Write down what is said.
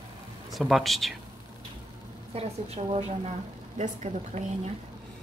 Zobaczcie. Zaraz je przełożę na deskę do krojenia.